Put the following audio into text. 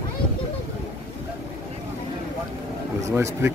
Eles vão explicar.